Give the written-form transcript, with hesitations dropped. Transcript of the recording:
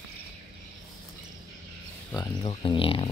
Bên có căn nhà.